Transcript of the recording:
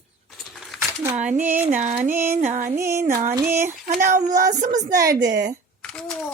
Nane, nane, nane, nane. Hani ambulansımız nerede?